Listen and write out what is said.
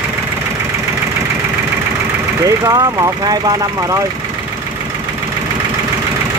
Chỉ có 1, 2, 3, 5 mà thôi.